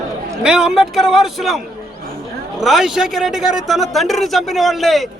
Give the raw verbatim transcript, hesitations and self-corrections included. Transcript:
మేము అంబేద్కర్ వారసులం. రాజశేఖర రెడ్డి గారి తన తండ్రిని చంపిన వాళ్ళని.